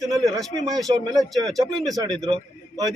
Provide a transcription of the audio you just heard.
ರಶ್ಮಿ ಮಹೇಶ್ ಅವ್ರ ಮೇಲೆ ಚಪ್ಪಲಿ ಬಿಸಾಡಿದ್ರು.